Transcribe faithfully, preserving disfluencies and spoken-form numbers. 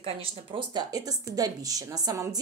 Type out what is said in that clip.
Конечно, просто это стыдобище. На самом деле.